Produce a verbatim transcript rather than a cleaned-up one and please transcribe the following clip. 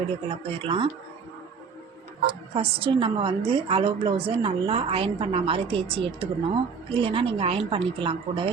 வீடியோக்குள்ளே போயிடலாம். ஃபஸ்ட்டு நம்ம வந்து அளவு ப்ளவுஸை நல்லா அயன் பண்ண மாதிரி தேய்ச்சி எடுத்துக்கணும். இல்லைன்னா நீங்கள் அயன் பண்ணிக்கலாம் கூட.